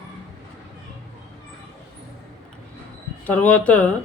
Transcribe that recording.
తర్వాత.